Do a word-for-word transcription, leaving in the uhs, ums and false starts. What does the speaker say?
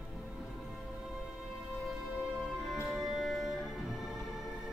(no speech)